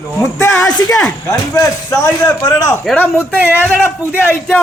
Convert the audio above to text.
മുത്തേ ആശിക്കേ. കൽബേ സായിദേ പറയടാ. എടാ മുത്ത, ഏതടാ പുതിയ ഐറ്റം?